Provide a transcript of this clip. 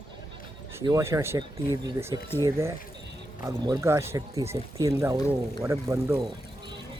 ಶಿವಶರಣ ಶಕ್ತಿ ಇದೆ ಹಾಗೂ ಮುರುಘಾ ಶಕ್ತಿಯಿಂದ ಅವರು ಹೊರಗೆ ಬಂದು.